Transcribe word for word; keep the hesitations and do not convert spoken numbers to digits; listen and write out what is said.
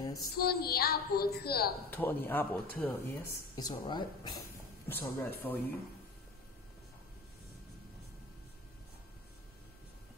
托尼·阿伯特。托尼·阿伯特， yes, it's alright. It's alright for you.